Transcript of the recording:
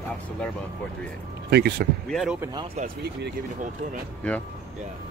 Officer Lerma, 438. Thank you, sir. We had open house last week. We didn't give you the whole tour, man. Yeah. Yeah.